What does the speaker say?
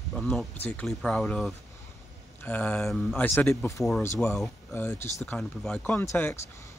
I'm not particularly proud of. I said it before as well, just to kind of provide context.